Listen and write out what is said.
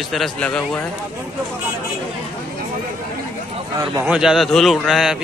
इस तरह से लगा हुआ है और बहुत ज़्यादा धूल उड़ रहा है अभी।